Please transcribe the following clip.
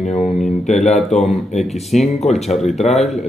Tiene un Intel Atom X5, el Cherry Trail,